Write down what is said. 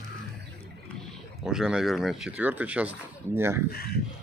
Уже, наверное, четвертый час дня.